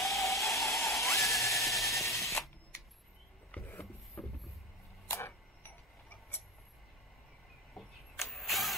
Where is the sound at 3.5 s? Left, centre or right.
Left.